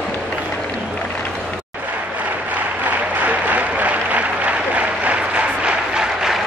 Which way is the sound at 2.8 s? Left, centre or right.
Right.